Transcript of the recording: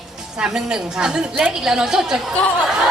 311ค่ะ เลขอีกแล้วเนาะจดจดก็